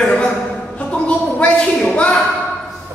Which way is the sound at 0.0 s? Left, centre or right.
Centre.